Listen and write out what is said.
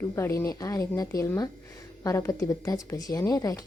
ઉપાડીને આ રીતના તેલમાં વારાફરતી બધા જ ભજીયાને રાખી.